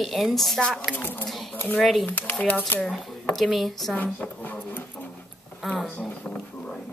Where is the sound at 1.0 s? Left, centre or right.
Left.